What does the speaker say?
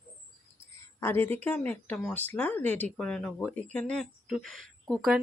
আর এদিকে আমি একটা মশলা রেডি করে নেব। এখানে একটু কুকার।